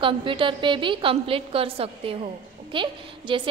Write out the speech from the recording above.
Computer पे भी complete कर सकते हो। ओके, जैसे।